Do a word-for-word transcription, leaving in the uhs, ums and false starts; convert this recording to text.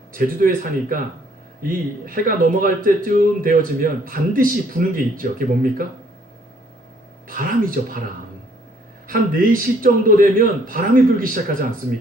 제주도에 사니까 이 해가 넘어갈 때쯤 되어지면 반드시 부는 게 있죠. 그게 뭡니까? 바람이죠, 바람. 한 네 시 정도 되면 바람이 불기 시작하지 않습니까?